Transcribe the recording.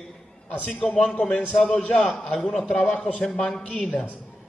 Así como han comenzado ya algunos trabajos en banquinas.